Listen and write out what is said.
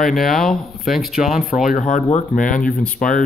Right now, thanks, John, for all your hard work, man. You've inspired